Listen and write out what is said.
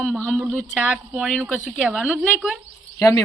હમુરદું ચાક પોણીનું કશું કહેવાનું જ નહીં કોઈ. કેમ?